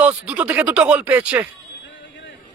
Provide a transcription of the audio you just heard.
দুটো থেকে দুটো গোল পেয়েছে।